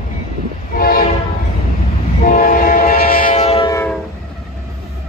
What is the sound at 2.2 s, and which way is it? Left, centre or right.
Train, left.